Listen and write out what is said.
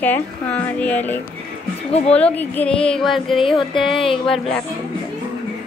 है। हाँ रियली उसको बोलो कि ग्रे एक बार ग्रे होते हैं, एक बार ब्लैक होते हैं।